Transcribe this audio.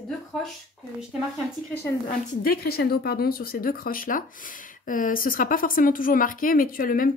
Deux croches, que je t'ai marqué un petit crescendo, un petit décrescendo pardon, sur ces deux croches là. Ce sera pas forcément toujours marqué, mais tu as le même